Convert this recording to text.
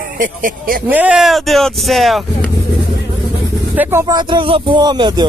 Meu Deus do céu. Tem que comprar uma televisão pro homem, meu Deus.